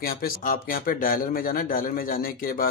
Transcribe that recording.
आपके यहाँ पे डायलर में जाना है। डायलर में जाने के बाद।